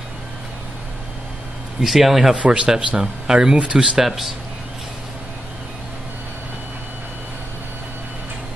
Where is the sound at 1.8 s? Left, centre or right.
Centre.